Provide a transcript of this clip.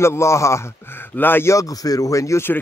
Allah la yaghfiru when yushrik.